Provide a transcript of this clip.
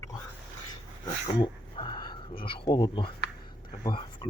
Так, ну, вже ж холодно, треба включити.